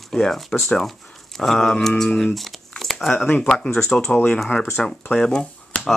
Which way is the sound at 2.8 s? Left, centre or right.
Centre.